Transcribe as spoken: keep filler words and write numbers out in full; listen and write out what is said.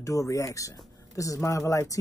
Do a reaction. This is Mindful Life T.